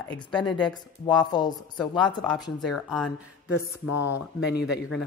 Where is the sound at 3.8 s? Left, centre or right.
Left.